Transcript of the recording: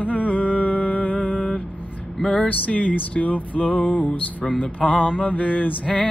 Mercy still flows from the palm of his hand.